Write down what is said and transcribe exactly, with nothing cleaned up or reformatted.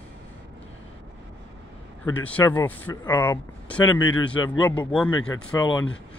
Heard that several uh, centimeters of global warming had fell on.